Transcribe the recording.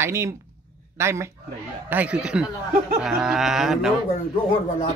นี่ได้ไหม ได้คือกัน เนาะ